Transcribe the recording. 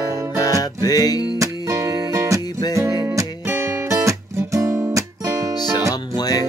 My baby somewhere.